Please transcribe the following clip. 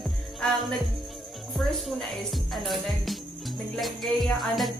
First muna is, ano, naglagay,